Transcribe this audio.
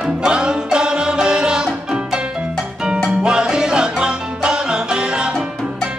Guantanamera, Guajira, Guantanamera.